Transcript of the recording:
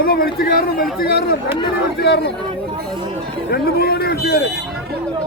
വലിച്ചു കയറണം, വലിച്ചു കയറണം, രണ്ടടി വലിച്ചു കയറണം, രണ്ട് മൂന്നടി വലിച്ചു കയറി.